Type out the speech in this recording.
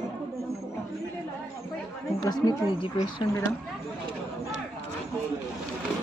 Ang classmate si Jefferson bitaw.